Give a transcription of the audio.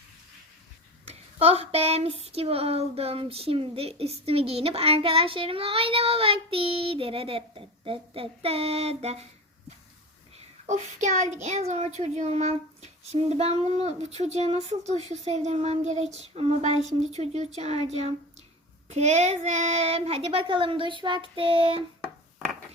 Oh be, mis gibi oldum. Şimdi üstümü giyinip arkadaşlarımla oynama vakti. Of, geldik en zor çocuğuma. Şimdi ben bu çocuğa nasıl duşu sevdirmem gerek. Ama ben şimdi çocuğu çağıracağım. Kızım, hadi bakalım duş vakti.